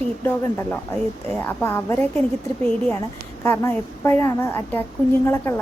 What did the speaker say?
Street dog ഉണ്ടല്ലോ, അപ്പോൾ അവരെയൊക്കെ എനിക്കിത്തിരി പേടിയാണ്. കാരണം എപ്പോഴാണ് അറ്റാക്ക്, കുഞ്ഞുങ്ങളൊക്കെ.